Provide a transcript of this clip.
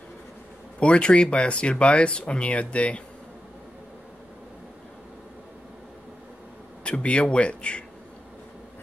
Poetry by Asiel Baez Oñate. To Be a Witch.